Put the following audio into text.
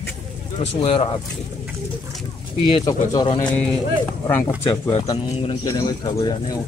Wis suwe ora aktif. Piye coba carane rangkap jabatan ngene kene wae gaweane.